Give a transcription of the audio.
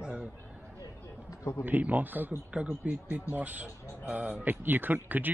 Peat moss. Coco peat, peat moss. You could you